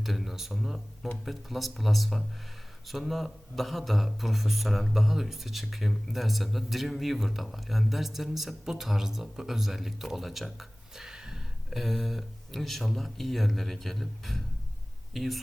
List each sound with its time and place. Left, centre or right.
0.0 s speech: centre